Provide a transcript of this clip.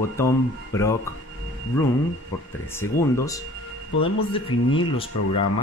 Botón Proc Run por 3 segundos podemos definir los programas.